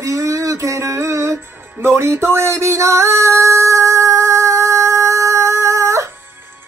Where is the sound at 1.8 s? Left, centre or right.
Right.